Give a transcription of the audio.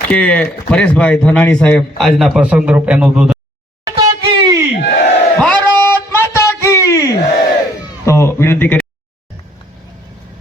કે પરેશભાઈ ધનાણી સાહેબ આજના પ્રસંગ રૂપ એનું ઉદ્બોધન. માતા કી, ભારત માતા કી. તો વિનંતી કરી.